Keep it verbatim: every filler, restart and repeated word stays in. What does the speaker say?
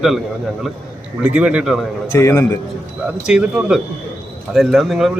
ഞങ്ങൾ ഞങ്ങൾ പുള്ളിക്ക് വേണ്ടിയിട്ടാണ് ഞങ്ങൾ ചെയ്യുന്നുണ്ട്. അത് ചെയ്തിട്ടുണ്ട്. അതെല്ലാം നിങ്ങളെ.